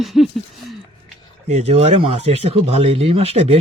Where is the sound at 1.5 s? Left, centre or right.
Right.